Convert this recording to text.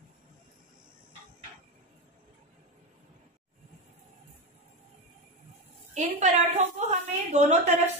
इन पराठों को हमें दोनों तरफ।